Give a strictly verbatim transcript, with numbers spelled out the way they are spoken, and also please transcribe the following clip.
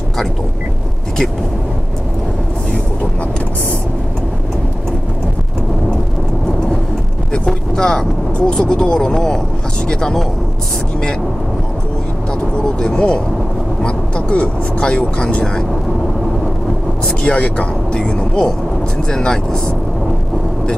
っかりとできるということになってます。で、こういった高速道路の橋桁の継ぎ目、こういったところでも全く不快を感じない、突き上げ感っていうのも全然ないです。で、